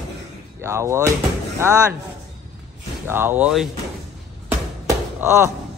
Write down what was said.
Yawoy. Yan. Yawoy. Oh.